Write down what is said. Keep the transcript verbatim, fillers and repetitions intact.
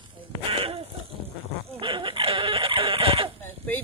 Baby.